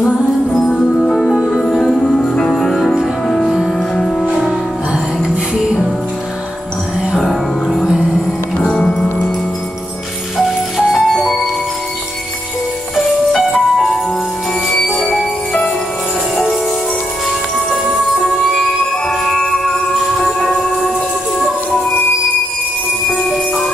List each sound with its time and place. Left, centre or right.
0.5 s music: centre
4.3 s music: centre
7.2 s music: centre
7.8 s music: centre
8.5 s music: centre
10.3 s music: centre
14.7 s music: centre
17.8 s music: centre
19.0 s music: centre
23.0 s jingle bell: centre